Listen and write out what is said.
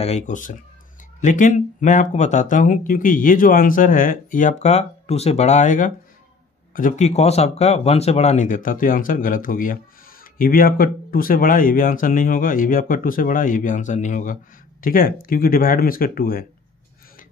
ये क्वेश्चन। लेकिन मैं आपको बताता हूँ, क्योंकि ये जो आंसर है ये आपका 2 से बड़ा आएगा, जबकि कॉस आपका 1 से बड़ा नहीं देता, तो ये आंसर गलत हो गया। ये भी आपका 2 से बड़ा, ये भी आंसर नहीं होगा, ये भी आपका 2 से बड़ा, ये भी आंसर नहीं होगा, ठीक है, क्योंकि डिवाइड में इसका 2 है।